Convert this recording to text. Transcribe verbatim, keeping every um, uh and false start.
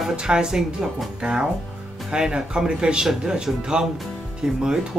Advertising tức là quảng cáo, hay là communication tức là truyền thông thì mới thuộc.